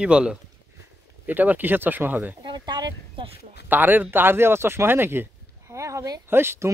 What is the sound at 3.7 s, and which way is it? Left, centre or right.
Speech, right.